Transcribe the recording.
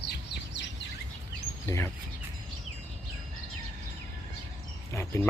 นี่ครับ เป็น